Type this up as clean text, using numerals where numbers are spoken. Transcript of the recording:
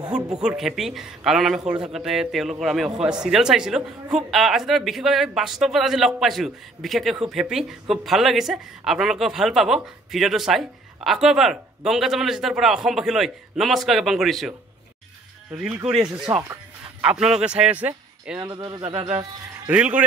বহুত বহুত হেপী, কাৰণ আমি সৰু থাকোঁতে তেওঁলোকৰ আমি চিৰিয়েল চাইছিলোঁ খুব। আজি তাৰ বিশেষভাৱে আমি বাস্তৱত আজি লগ পাইছোঁ, বিশেষকৈ খুব হেপী, খুব ভাল লাগিছে। আপোনালোকেও ভাল পাব ভিডিঅ'টো চাই। আকৌ এবাৰ গংগা যমুনা জিতাৰ পৰা অসমবাসীলৈ নমস্কাৰ জ্ঞাপন কৰিছোঁ। ৰিল কৰি আছে চাওক, আপোনালোকে চাই আছে, এনেদৰে দাদা এটা ৰিল কৰি।